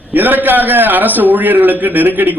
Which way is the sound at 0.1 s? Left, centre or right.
Right.